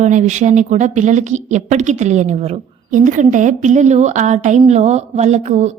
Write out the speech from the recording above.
అనే విషయాన్ని కూడా పిల్లలకి ఎప్పటికీ తెలియనివ్వరు. ఎందుకంటే పిల్లలు ఆ టైంలో వాళ్ళకు